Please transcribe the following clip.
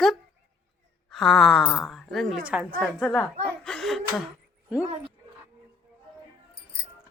कर. हा, रंगली छान छान. चला. हं?